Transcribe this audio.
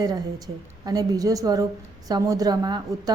રહે છે અને બીજું સ્વરૂપ સમુદ્રમાં ઉત્તમ.